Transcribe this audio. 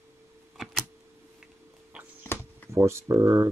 Forsberg.